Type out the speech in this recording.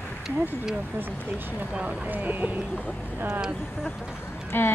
I had to do a presentation about a.